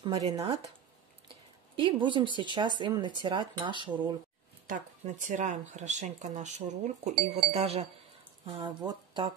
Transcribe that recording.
Маринад. И будем сейчас им натирать нашу рульку. Так, натираем хорошенько нашу рульку. И вот даже вот так.